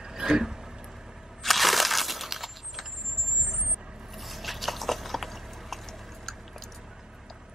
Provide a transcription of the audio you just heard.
(no speech)